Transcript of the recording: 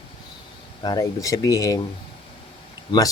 Para ibig sabihin, mas